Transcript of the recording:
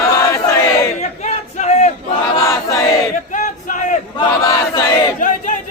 बाबासाहेब. एकच साहेब. बाबासाहेब. एकच साहेब. बाबासाहेब. जय जय.